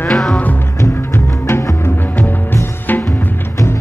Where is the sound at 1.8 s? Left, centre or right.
Left.